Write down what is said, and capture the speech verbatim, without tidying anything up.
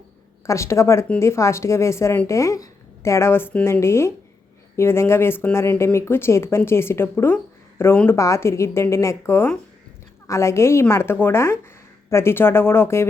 కరెక్ట్గా పడుతుంది. ఫాస్ట్గా వేసారంటే తేడా వస్తుందండి. ఈ విధంగా వేసుకున్నారంటే మీకు చేతి పని చేసేటప్పుడు రౌండ్ బాగా తిరిగిద్దండి నెక్. అలాగే ఈ మడత కూడా ప్రతి చోట కూడా ఒకే.